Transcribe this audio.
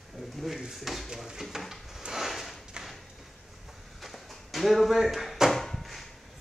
Move this one a little bit.